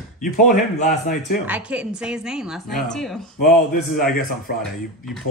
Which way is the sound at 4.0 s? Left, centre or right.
Left.